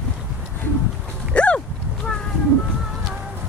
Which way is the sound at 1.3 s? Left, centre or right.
Left.